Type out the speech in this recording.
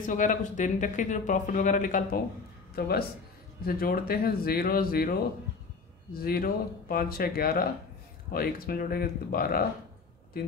वगैरह कुछ दे नहीं रखी तो प्रॉफिट वगैरह निकाल पाऊँ, तो बस इसे जोड़ते हैं 0 0 0 5 6 11 और एक इसमें जोड़ेंगे 12 3।